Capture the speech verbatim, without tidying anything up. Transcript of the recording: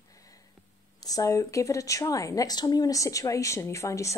So give it a try. Next time you're in a situation you find yourself